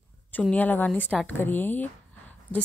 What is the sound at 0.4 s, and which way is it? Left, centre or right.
Speech, left.